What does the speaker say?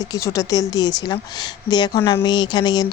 কিছুটা তেল দিয়েছিলাম। দিয়ে এখন আমি এখানে কিন্তু